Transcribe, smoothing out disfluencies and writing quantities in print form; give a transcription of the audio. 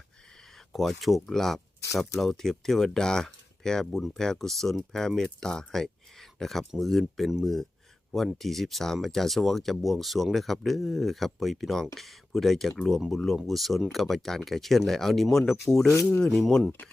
ขอโชคลาภกับเราเทพเทวดา แผ่บุญแผ่กุศลแผ่เมตตาให้นะครับ มื้ออื่นเป็นมื้อวันที่ 13 อาจารย์สว่างจะบวงสรวงเด้อครับเด้อครับ พ่อพี่น้อง ผู้ใดอยากร่วมบุญร่วมกุศลกับอาจารย์ก็เชิญได้ เอานิมนต์เด้อปู่เด้อ นิมนต์